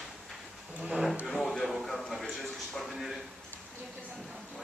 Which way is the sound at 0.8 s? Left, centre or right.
Centre.